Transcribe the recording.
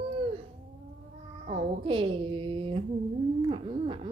โอเค